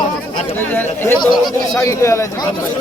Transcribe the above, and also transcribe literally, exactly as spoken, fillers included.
এই তো সাগি।